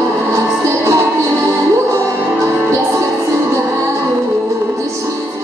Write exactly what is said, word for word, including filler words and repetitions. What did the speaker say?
W stepach Jemenu, w piaskach Sudanu, gdzie świec.